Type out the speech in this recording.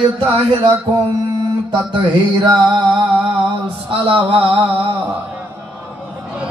یطہرکم تطہیرا۔ صلوات۔